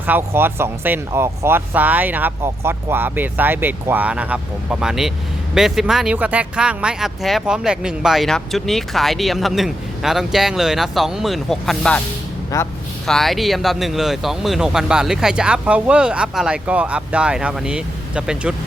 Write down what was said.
เข้า cross 2เส้นออก cross ซ้ายนะครับ ออก cross ขวาเบสซ้ายเบสขวานะครับผมประมาณนี้เบส15 นิ้วกระแทกข้างไม้อัดแท้พร้อม rack 1ใบนะครับ ชุดนี้ขายดีอันดับหนึ่งนะต้องแจ้งเลยนะ 26,000 บาทนะครับขายดีอันดับหนึ่งเลย 26,000 บาท หรือใครจะอัพ power อัพอะไรก็อัพได้นะครับอันนี้จะเป็นชุด